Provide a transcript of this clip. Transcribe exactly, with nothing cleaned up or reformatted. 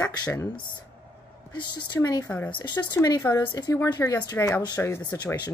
Sections. But it's just too many photos. It's just too many photos. If you weren't here yesterday, I will show you the situation.